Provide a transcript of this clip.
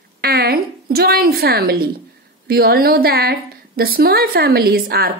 and joint family. We all know that the small families are